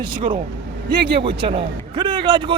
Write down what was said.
식으로 얘기하고 있잖아. 그래가지고.